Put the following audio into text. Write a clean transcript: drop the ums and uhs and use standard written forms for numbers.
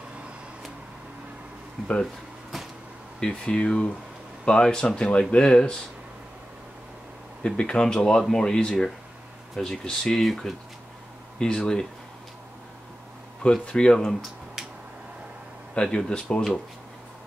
But if you buy something like this, it becomes a lot more easier. As you can see, you could easily put three of them at your disposal.